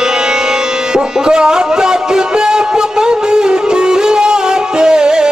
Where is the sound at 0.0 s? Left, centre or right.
Centre.